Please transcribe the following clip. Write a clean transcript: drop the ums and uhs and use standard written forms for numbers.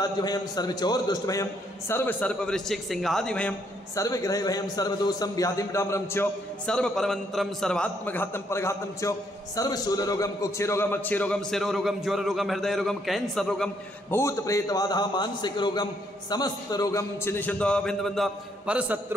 भयम सर्वचोर दुष्ट भयम सर्व सर्प वृश्चिक सिंहादि भयम सर्वग्रह भयम सर्वदोषम व्याधिम डामरम च सर्व परमंत्रम सर्वात्मघातम परघातम च सर्वशूल रोगम कुक्षिरोगम अक्षिरोगम शिरोरोगम ज्वर रोगम हृदय रोगम कैंसर रोगम भूत प्रेत बाधा मानसिक रोगम समस्त रोगम छिन्न भिन्न बंद परशत्रु।